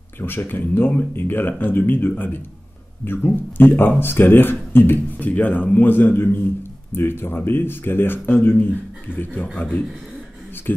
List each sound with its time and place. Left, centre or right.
0.2 s a man's voice: left